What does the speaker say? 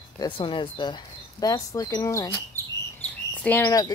This one is the best looking one. Standing up the